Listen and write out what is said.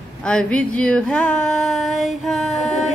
I video. Hi, hi.